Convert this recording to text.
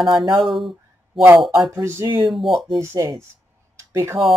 And I know, well, I presume what this is, because